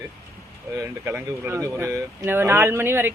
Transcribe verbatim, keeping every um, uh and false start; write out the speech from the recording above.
ரெண்டு கிழங்கு உருளைக்கிழங்கு ஒரு இன்னும் ஒரு நாலு மணி வரைக்கும்.